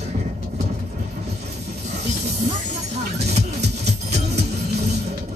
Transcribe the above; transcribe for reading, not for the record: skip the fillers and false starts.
This is not your time.